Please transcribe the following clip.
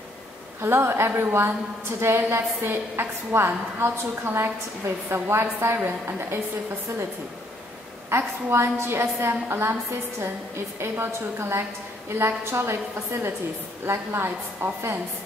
Hello everyone, today let's see X1 how to connect with the WildSiren and AC facility. X1 GSM alarm system is able to connect electronic facilities like lights or fans.